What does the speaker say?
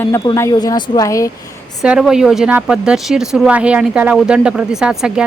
अन्नपूर्णा योजना सुरू आहे. सर्व योजना पद्धतशीर सुरू आहे आणि त्याला उदंड प्रतिसाद सगळ्या.